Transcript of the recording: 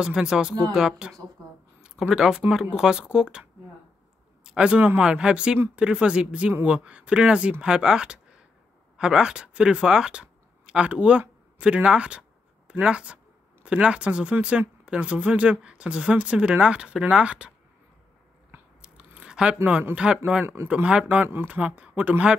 Aus dem Fenster rausgeguckt gehabt? Nein, Ich hab's aufgehabt. Komplett aufgemacht und rausgeguckt? Ja. Also nochmal, 6:30, Viertel vor sieben, 7 Uhr, Viertel nach sieben, 7:30, 7:30, Viertel vor acht, 8 Uhr, Viertel nach acht, Viertel nach, Viertel nach, 20:15 Uhr, 20:15 Uhr, 20:15 Uhr, Viertel nach, Viertel nach acht, 8:30 und 8:30 und um 8:30 und um halb.